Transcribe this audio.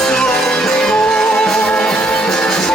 수 없는 곳.